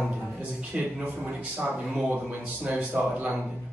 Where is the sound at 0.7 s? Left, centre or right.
Centre.